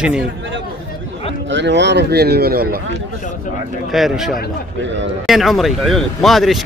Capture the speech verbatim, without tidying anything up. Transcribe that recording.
شنو؟ أنا ما اعرف بين المن والله. خير ان شاء الله. وين عمري؟ ما أدري.